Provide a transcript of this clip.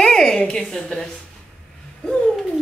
¿Qué es el 3?